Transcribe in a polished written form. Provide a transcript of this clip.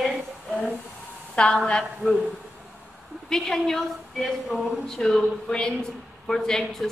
This is Soundlab room. We can use this room to print project to